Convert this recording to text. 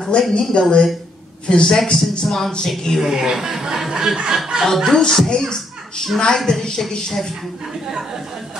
קליין אינגעלע פון 26 יאר. אט דאס הייסט שניידערישע געשעפטן.